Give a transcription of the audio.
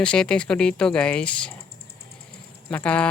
Yung settings ko dito guys, naka